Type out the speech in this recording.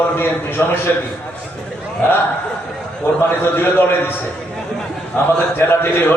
BNP, সমস্যা কি? হ্যাঁ, কোরবানি তো দুই দলে দিছে, আমাদের ঠেলাঠেলি।